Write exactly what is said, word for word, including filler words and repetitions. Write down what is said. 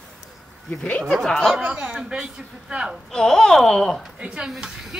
Je weet het al? Ik had het een beetje verteld. Oh! Ik zei misschien.